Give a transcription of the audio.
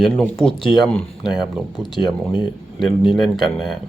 เหรียญหลวงปู่เจียมนะครับหลวงปู่เจียมองค์นี้เหรียญนี้เล่นกันนะฮะ